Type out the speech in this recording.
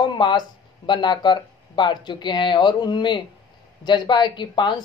Mask बनाकर बांट चुके हैं और उनमें जज्बा है कि 500।